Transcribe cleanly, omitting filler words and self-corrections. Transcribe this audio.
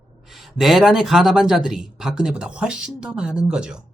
내란에 가담한 자들이 박근혜보다 훨씬 더 많은 거죠.